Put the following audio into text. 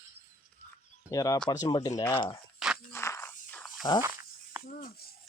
ఏరా, పడిచం పట్టిందా? ఆ?